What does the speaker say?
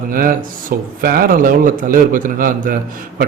So வேறு லெவலில் தலைவர் பார்த்தீங்கன்னா அந்த.